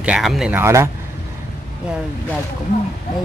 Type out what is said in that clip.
Cảm này nọ đó. Giờ cũng đi.